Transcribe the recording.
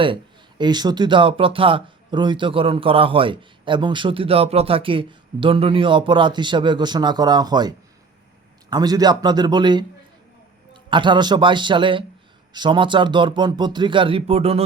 এই সতীদাহ প্রথা রহিতকরণ করা হয় এবং সতীদাহ প্রথাকে দণ্ডনীয় অপরাধ হিসাবে ঘোষণা করা হয়। আমি যদি আপনাদের বলি, 1822 সালে সমাচার দর্পণ পত্রিকার রিপোর্ট।